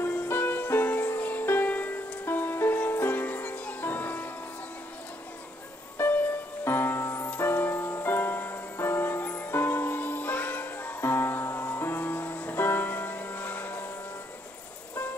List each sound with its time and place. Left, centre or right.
0.0 s music: left
6.6 s music: left